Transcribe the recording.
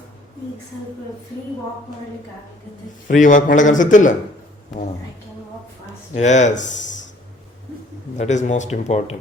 ಈಗ ಸ್ವಲ್ಪ free walk ಮಾಡ್ಲಿಕ್ಕೆ ಆಗತ್ತೆ. ಫ್ರೀ ವಾಕ್ ಮಾಡಕ್ಕೆ ಅನ್ಸುತ್ತಿಲ್ಲ? ಹಾಂ. I can walk fast. Yes, that is most important.